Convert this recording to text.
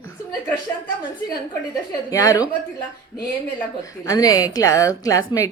ಸುಮ್ಮನೆ ಕ್ರಶ್ ಅಂತ ಮನ್ಸಿಗೆ ಅನ್ಕೊಂಡಿದ್ದಷ್ಟೇ ಅದು. ಯಾರು? Name ಗೊತ್ತಿಲ್ಲ, ನೇಮ್ ಎಲ್ಲ ಗೊತ್ತಿಲ್ಲ. ಅಂದರೆ ಕ್ಲಾಸ್ಮೇಟ್.